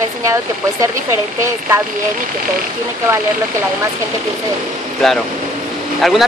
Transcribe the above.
Ha enseñado que pues ser diferente está bien y que te tiene que valer lo que la demás gente piense de ti. Claro. ¿Alguna